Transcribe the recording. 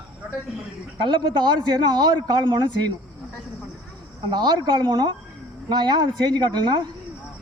கள்ளப்பத்து 6 செய்யணும்னா 6 கால்மானம் செய்யணும். அந்த 6 கால்மானம் நான் ஏன் அதை செஞ்சு காட்டலைன்னா,